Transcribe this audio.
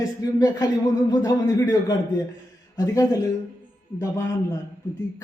Ice cream मी खाली म्हणून मुद्दा म्हणून व्हिडिओ काढते. आधी काय झालं, डबा आणला पण ती.